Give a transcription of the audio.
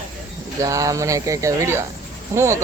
જા મને કે વીડિયો હું.